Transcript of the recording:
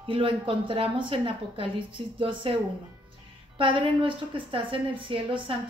Y lo encontramos en Apocalipsis 12:1. Padre nuestro que estás en el cielo, santificado.